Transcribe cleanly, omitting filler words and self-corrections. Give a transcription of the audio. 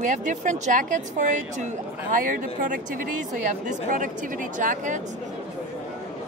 We have different jackets for it to higher the productivity. So you have this productivity jacket.